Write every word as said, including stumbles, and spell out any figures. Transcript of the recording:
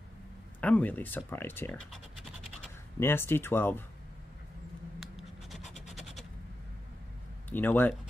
I'm really surprised here. Nasty twelve. You know what?